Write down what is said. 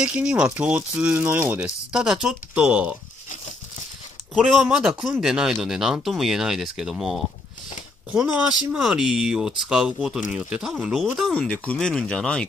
的には共通のようです。ただちょっと、これはまだ組んでないので何とも言えないですけども、この足回りを使うことによって多分ローダウンで組めるんじゃない。